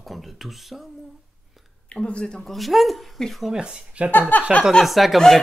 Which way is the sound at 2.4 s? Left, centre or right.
Centre.